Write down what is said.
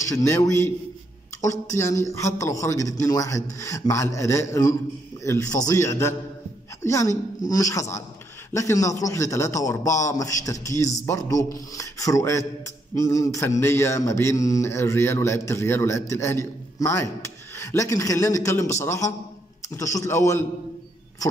الشناوي قلت يعني حتى لو خرجت 2-1 مع الأداء الفظيع ده يعني مش هزعل، لكن هتروح ل3 و4 مفيش تركيز، برضو فروقات فنية ما بين الريال ولاعيبه الريال ولاعيبه الأهلي معاك. لكن خلينا نتكلم بصراحة، انت الشوط الأول.